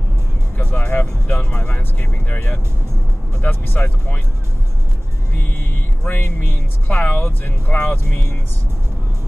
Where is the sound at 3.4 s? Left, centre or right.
Left.